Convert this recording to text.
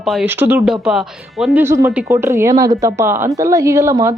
ಎಷ್ಟು ದುಡ್ಡಪ್ಪ, ಒಂದು ದಿವ್ಸದ ಮಟ್ಟಿಗೆ ಕೊಟ್ಟರೆ ಏನಾಗುತ್ತಪ್ಪ ಅಂತೆಲ್ಲ ಹೀಗೆಲ್ಲ.